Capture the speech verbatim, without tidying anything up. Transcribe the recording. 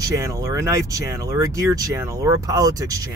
Channel or a knife channel or a gear channel or a politics channel.